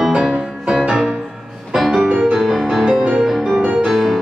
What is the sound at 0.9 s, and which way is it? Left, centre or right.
Music, right.